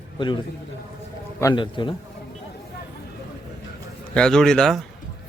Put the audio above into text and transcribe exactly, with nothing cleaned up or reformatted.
पलीकडे पांढऱ्या ना या जोडीला.